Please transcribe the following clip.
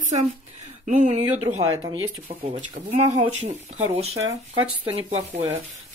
Ну, у нее другая, там есть упаковочка. Бумага очень хорошая, качество неплохое.